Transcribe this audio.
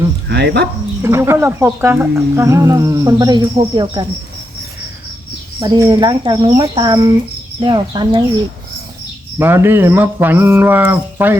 หายวับ เป็นอยู่คนละภพกับเฮาเนาะ คนบ่ได้อยู่ภพเดียวกัน บัดนี้หลังจากหนูมาตามแล้วฝันหยังอีก บาดนี้มาฝันว่าไฟ